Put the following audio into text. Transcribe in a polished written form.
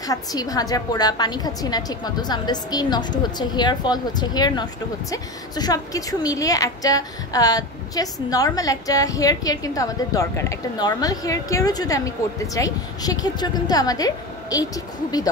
খাচ্ছি ভাজা পোড়া, পানি খাচ্ছি না ঠিক মতো, আমাদের স্কিন নষ্ট হচ্ছে, হেয়ার ফল হচ্ছে, হেয়ার নষ্ট হচ্ছে। সো সব কিছু মিলিয়ে একটা জাস্ট নর্মাল একটা হেয়ার কেয়ার কিন্তু আমাদের দরকার। একটা নর্মাল হেয়ার কেয়ারও যদি আমি করতে চাই, সেক্ষেত্রেও কিন্তু আমাদের এইটি খুবই দরকার।